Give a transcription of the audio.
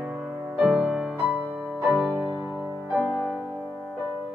(no speech)